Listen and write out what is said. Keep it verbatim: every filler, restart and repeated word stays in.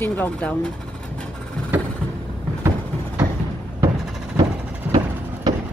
Lockdown.